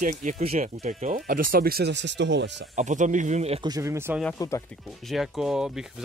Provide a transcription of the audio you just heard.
Jakože utekl a dostal bych se zase z toho lesa. A potom bych jakože vymyslel nějakou taktiku, že jako bych